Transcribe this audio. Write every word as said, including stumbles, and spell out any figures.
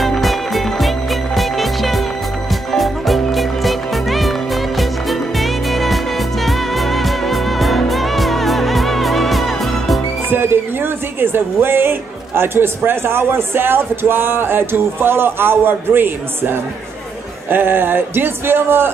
So the music is a way uh, to express ourselves, to, uh, to follow our dreams. Um, uh, this film.